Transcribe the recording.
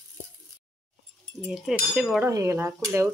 ଇଏ ତ ଏତେ ବଡ଼ ହେଇଗଲା, ଆକୁ ଲେଉଟ।